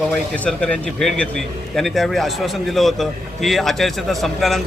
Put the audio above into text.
बाबाई केसरकर यांची भेट घेतली. त्यांनी त्यावेळी आश्वासन दिलं होतं की आचारसंहिता संपल्यानंतर.